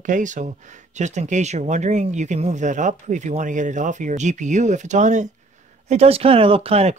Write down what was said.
Okay, so just in case you're wondering, you can move that up if you want to get it off of your GPU if it's on it. It does kind of look kind of